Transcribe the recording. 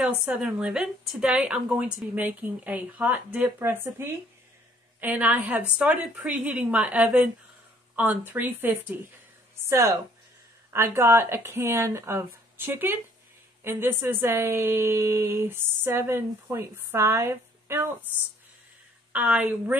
Southern Living. Today I'm going to be making a hot dip recipe, and I have started preheating my oven on 350. So I got a can of chicken, and this is a 7.5 ounce. I